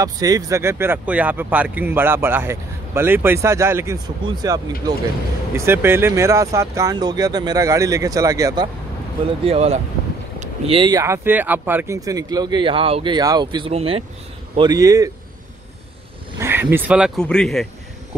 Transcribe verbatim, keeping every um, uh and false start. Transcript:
आप सेफ जगह पे रखो, यहाँ पे पार्किंग बड़ा बड़ा है, भले ही पैसा जाए लेकिन सुकून से आप निकलोगे। इससे पहले मेरा साथ कांड हो गया था, मेरा गाड़ी लेके चला गया था बलदिया वाला। ये यहाँ से आप पार्किंग से निकलोगे, यहाँ आओगे, यहाँ ऑफिस रूम है और ये मिसफला कुबरी है।